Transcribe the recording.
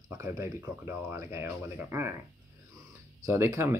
Like a baby crocodile or alligator when they go, Argh. So they come